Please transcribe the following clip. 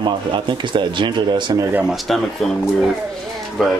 I think it's that ginger that's in there got my stomach feeling weird. But